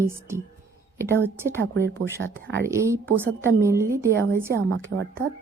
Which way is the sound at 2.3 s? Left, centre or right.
Right.